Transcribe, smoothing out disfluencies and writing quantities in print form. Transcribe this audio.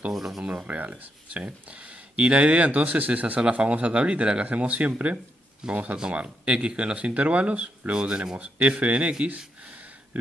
Todos los números reales, ¿sí? Y la idea entonces es hacer la famosa tablita, la que hacemos siempre. Vamos a tomar x en los intervalos, luego tenemos f en x,